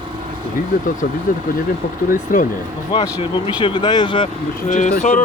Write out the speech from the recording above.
Widzę to, co widzę, tylko nie wiem, po której stronie. No właśnie, bo mi się wydaje, że Musicie stać.